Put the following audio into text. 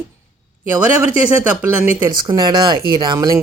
ఎవరెవరు చేసే తప్పులన్నీ తెలుసుకున్నాడా ఈ రామలింగ.